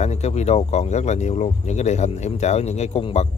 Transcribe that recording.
Những cái video còn rất là nhiều luôn, những cái địa hình hiểm trở, những cái cung bậc.